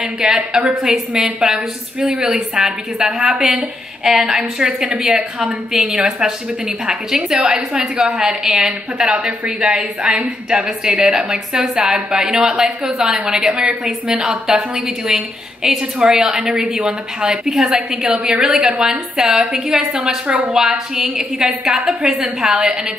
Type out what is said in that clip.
And get a replacement, but I was just really, really sad because that happened, and I'm sure it's gonna be a common thing, you know, especially with the new packaging. So I just wanted to go ahead and put that out there for you guys. I'm devastated. I'm like so sad, but you know what? Life goes on, and when I get my replacement, I'll definitely be doing a tutorial and a review on the palette because I think it'll be a really good one. So thank you guys so much for watching. If you guys got the Prism palette and it's